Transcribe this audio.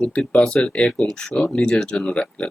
প্রতি 1/5 অংশ নিজের জন্য রাখলেন।